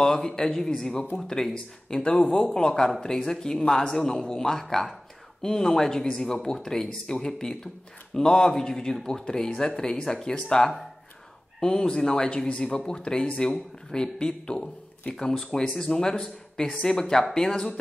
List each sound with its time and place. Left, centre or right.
0.0 s speech: centre